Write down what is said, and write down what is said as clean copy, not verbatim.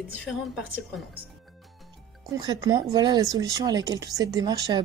Différentes parties prenantes. Concrètement, voilà la solution à laquelle toute cette démarche a